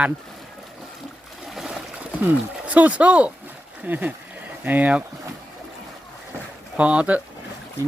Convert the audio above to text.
น สู้ๆ นี่ครับ ผ่อเอาเต๊อะ